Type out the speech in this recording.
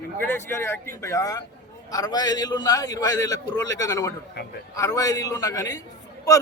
వెంకటేష్ గారి యాక్టింగ్ భయ్యా, 65 ఏళ్ళు ఉన్నా 25 ఏళ్ళ కుర్రోళ్ళు లెక్క కనబడ్డాడు. 65 ఏళ్ళు ఉన్నా కానీ సూపర్.